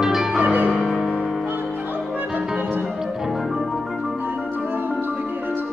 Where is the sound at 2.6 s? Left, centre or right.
Right.